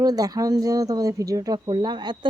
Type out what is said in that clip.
দেখানোর জন্য তোমাদের ভিডিওটা করলাম। এত।